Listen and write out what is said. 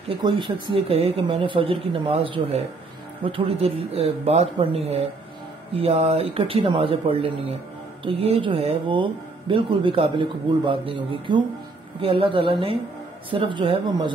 कि कोई शख्स ये कहे कि मैंने फजर की नमाज जो है वो थोड़ी देर बाद पढ़नी है या इकट्ठी नमाजें पढ़ लेनी है, तो ये जो है वो बिल्कुल भी काबिल कबूल बात नहीं होगी। क्यों? क्योंकि अल्लाह ताला ने सिर्फ जो है वो।